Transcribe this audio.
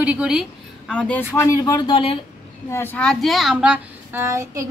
তৈরি করি। আমাদের স্বনির্ভর দলের সাহায্যে আমরা।